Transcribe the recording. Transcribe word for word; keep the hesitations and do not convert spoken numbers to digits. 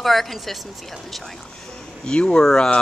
Our consistency has been showing off. You were uh,